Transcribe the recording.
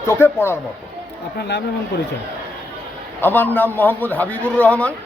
চোখে পড়ার মতো। আপনার নাম এবং পরিচয়? আমার নাম মোহাম্মদ হাবিবুর রহমান।